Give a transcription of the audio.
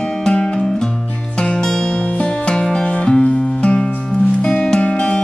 (no speech)